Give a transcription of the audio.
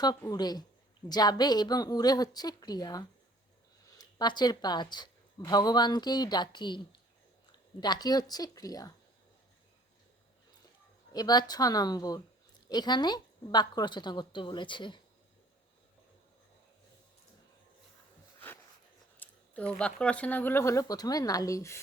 সব উড়ে যাবে এবং উড়ে হচ্ছে ক্রিয়া। 5-এর 5, ভগবানকেই ডাকি, ডাকি হচ্ছে ক্রিয়া। এবার 6 নম্বর, এখানে বাক্য রচনা করতে বলেছে। তো বাক্য রচনাগুলো হলো, প্রথমে নালিশ।